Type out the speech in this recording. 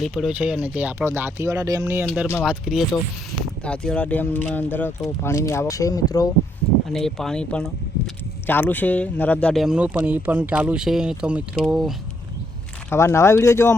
પડ્યો છે. અને જે આપણો દાંતીવાડા ડેમની અંદરમાં વાત કરીએ તો દાંતીવાડા ડેમની અંદર તો પાણીની આવક છે મિત્રો, અને એ પાણી પણ ચાલુ છે. નર્મદા ડેમનું પણ એ પણ ચાલુ છે. તો મિત્રો, આવા નવા વિડીયો જોવા.